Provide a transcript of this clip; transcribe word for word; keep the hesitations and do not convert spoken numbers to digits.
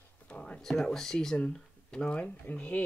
Alright, so that was season nine, and here.